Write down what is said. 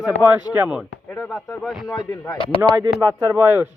বয়স কেমন? এটার বাচ্চার বয়স 9 দিন ভাই। 9 দিন বাচ্চার বয়স।